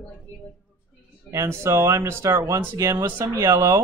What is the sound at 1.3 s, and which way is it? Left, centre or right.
Speech, right.